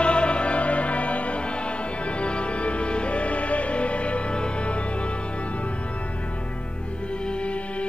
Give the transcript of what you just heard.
(no speech)